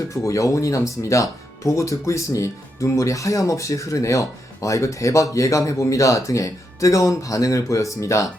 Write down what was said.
슬프고 여운이 남습니다. 보고 듣고 있으니 눈물이 하염없이 흐르네요. 와, 이거 대박 예감해봅니다 등의 뜨거운 반응을 보였습니다.